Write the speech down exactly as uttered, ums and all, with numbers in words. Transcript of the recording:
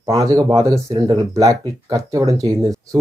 പാചകവാതക സിലിണ്ടറുകൾ ബ്ലാക്കിൽ കച്ചവടം ചെയ്യുന്നത്.